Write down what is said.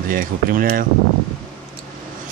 Я их выпрямляю.